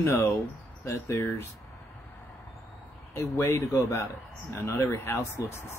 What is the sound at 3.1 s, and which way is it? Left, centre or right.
Speech, left.